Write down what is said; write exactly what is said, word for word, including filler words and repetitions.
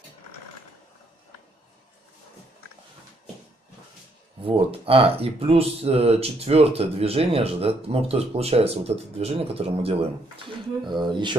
Вот. А, и плюс четвертое движение же, да, ну, то есть получается вот это движение, которое мы делаем, Угу. еще.